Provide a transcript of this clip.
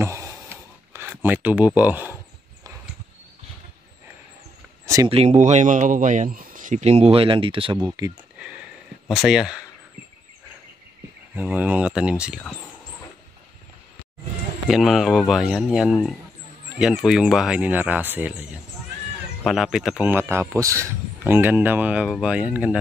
May tubo pa oh. Simpleng buhay mga kababayan. Simpleng buhay lang dito sa bukid. Masaya. May mga tanim sila. Yan mga kababayan, yan po yung bahay ni na Russell. Ayan. Malapit na pong matapos. Ang ganda mga kababayan, ganda.